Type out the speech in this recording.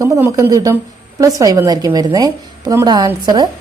നമുക്ക് എന്ത് കിട്ടും? +5 എന്നായിരിക്കും വരുന്നത്. അപ്പോൾ നമ്മുടെ ആൻസർ.